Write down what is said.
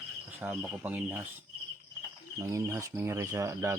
Kasama ko panginhas. Nanginhas mangyari sa dagat.